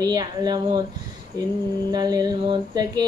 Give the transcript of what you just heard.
يعلمون. إن للمتقين.